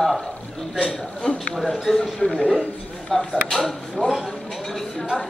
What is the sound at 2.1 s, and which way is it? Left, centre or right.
A man's voice, centre.